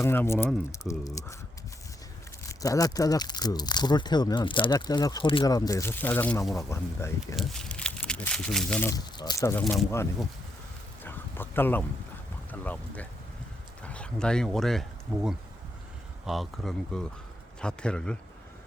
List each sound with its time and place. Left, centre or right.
0.0 s speech: centre
2.4 s speech: centre
9.1 s speech: centre
11.0 s bow-wow: centre
12.5 s speech: centre